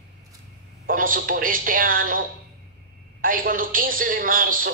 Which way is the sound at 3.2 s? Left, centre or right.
Right.